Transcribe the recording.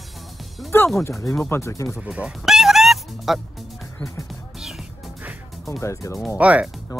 どうもこんにちは、レインボーパンチのキング佐藤と。あ、今回ですけども、はい。